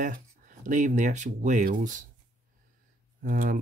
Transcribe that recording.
And even the actual wheels.